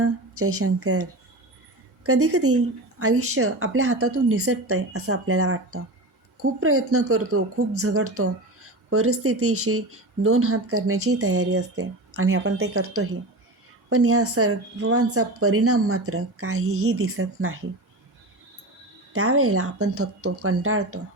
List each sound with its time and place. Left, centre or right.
0.0 s speech: right
2.0 s speech: right
19.1 s speech: right